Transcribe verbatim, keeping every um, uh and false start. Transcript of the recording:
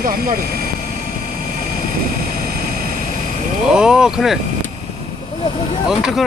한 마리. 어, 크네. 엄청 크네.